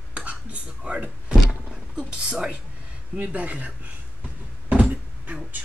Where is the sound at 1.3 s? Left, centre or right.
Centre.